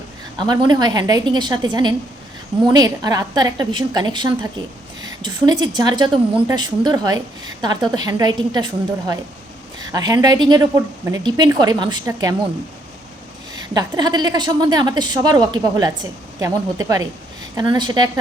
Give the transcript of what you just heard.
আমার মনে হয় হ্যান্ডরাইটিংয়ের সাথে জানেন মনের আর আত্মার একটা ভীষণ কানেকশান থাকে। শুনেছি যার যত মনটা সুন্দর হয় তার তত হ্যান্ডরাইটিংটা সুন্দর হয়। আর হ্যান্ডরাইটিংয়ের ওপর মানে ডিপেন্ড করে মানুষটা কেমন। ডাক্তারের হাতের লেখা সম্বন্ধে আমাদের সবার ওয়াকিবহল আছে কেমন হতে পারে, কেননা সেটা একটা।